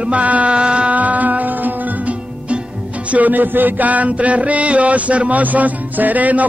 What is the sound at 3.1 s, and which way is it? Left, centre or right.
Music, right.